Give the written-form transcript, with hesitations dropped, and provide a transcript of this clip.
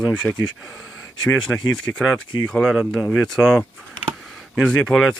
się jakieś śmieszne chińskie kratki, cholera wie co. Więc nie polecam.